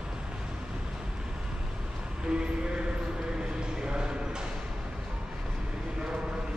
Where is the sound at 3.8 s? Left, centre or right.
Centre.